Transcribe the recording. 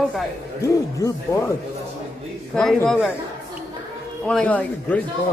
Bogart. Dude, you're Bart. Clay Bogart. I want to go like. Great.